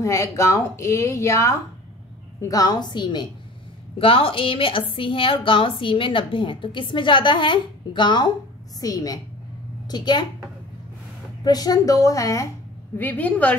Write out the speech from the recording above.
है गांव ए या गांव सी में? गांव ए में 80 है और गांव सी में 90 है, तो किस में ज़्यादा है? गांव सी में। ठीक है। प्रश्न 2 है, विभिन्न वर्षों।